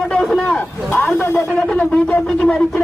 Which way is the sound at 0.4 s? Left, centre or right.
Left.